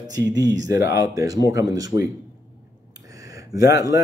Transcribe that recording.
FTDs that are out there. There's more coming this week. That led